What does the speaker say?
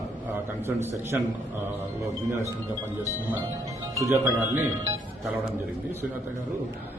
Concern section లో junior అసిస్టెంట్గా పనిచేస్తున్న సుజాత గారిని కలవడం జరిగింది. సుజాత గారు